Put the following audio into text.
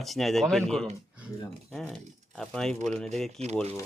পারছি না এদেরকে নিয়ে। কমেন্ট করুন। হ্যাঁ, আপনারাই বলুন এদেরকে কি বলবো।